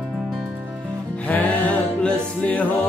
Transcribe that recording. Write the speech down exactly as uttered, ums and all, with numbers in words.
Helplessly.